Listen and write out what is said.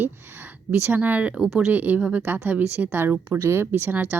বিছানার উপরে এইভাবে কাঁথা বিছিয়ে তার উপরে বিছানার।